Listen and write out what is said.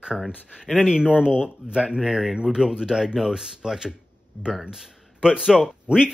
currents. And any normal veterinarian would be able to diagnose electric burns. But so we